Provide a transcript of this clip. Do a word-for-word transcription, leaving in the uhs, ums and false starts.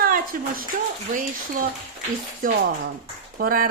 Бачимо, що вийшло із цього. Пора.